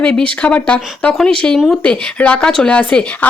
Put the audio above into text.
বিষ খাবারটা, তখনই সেই মুহূর্তে রাকা চলে আসে।